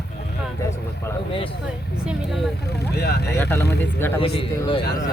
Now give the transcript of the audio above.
त्यासोबत पळाला. होय, सेमीला मार खाल्ला का? गटामध्ये ते.